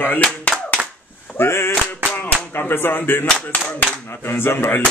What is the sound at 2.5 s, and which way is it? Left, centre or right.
Speech, left.